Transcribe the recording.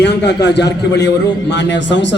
ಪ್ರಿಯಾಂಕಾ ಜಾರಕಿಹೊಳಿ ಅವರು ಮಾನ್ಯ ಸಂಸದ.